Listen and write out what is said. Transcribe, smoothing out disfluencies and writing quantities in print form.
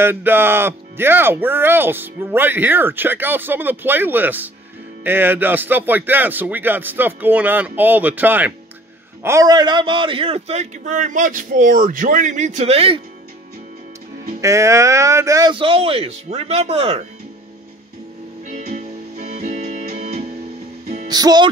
And yeah, where else? We're right here. Check out some of the playlists and stuff like that. So we got stuff going on all the time. All right, I'm out of here. Thank you very much for joining me today. And as always, remember, slow